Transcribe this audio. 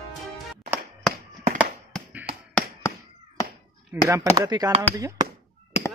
ग्राम पंचायत का क्या नाम है भैया?